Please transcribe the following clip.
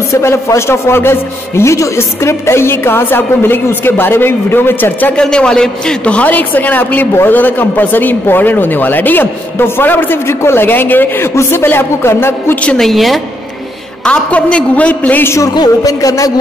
उससे पहले first of all guys, ये जो स्क्रिप्ट है ये कहां से आपको मिलेगी उसके बारे में भी वीडियो में चर्चा करने वाले हैं। तो हर एक सेकंड आपके लिए बहुत ज्यादा कंपलसरी इंपॉर्टेंट होने वाला है, ठीक है। तो फटाफट से ट्रिक को लगाएंगे। उससे पहले आपको करना कुछ नहीं है, आपको अपने Google play store को ओपन करना है।